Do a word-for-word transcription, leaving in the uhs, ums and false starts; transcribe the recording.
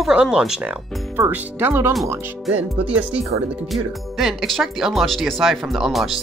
Over Unlaunch now. First, download Unlaunch, then put the S D card in the computer. Then, extract the Unlaunch D S I from the Unlaunch.